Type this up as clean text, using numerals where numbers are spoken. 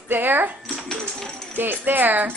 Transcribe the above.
There, gate there.